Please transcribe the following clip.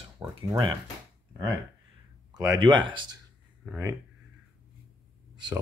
Working RAM. All right. Glad you asked. All right. So